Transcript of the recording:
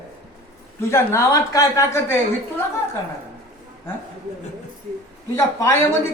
तुझ्या नावात काय ताकद आहे हे तुला काय करणार आहे? हं? तुझ्या पायामध्ये.